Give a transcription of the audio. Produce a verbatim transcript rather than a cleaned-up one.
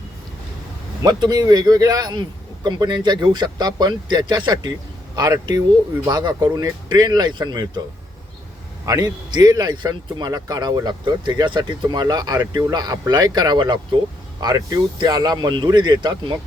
मग तुम्ही वेगवेगळ्या अम, कंपन्यांच्या घेऊ शकता, पण त्याच्यासाठी R T O विभागाकडून एक ट्रेन लायसन मिळतं आणि ते लायसन तुम्हाला काढावं लागतं. त्याच्यासाठी तुम्हाला आर टी ओला अप्लाय करावा लागतो. R T O त्याला मंजुरी देतात, मग.